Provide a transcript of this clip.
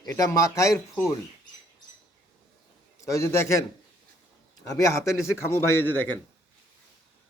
এটা মাকাইয়ের ফুল। তো এই যে দেখেন, আমি হাতে নিছি খামু ভাই, এই যে দেখেন।